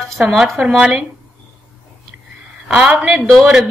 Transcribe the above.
समाअत फरमा लें। आपने 2 रबी।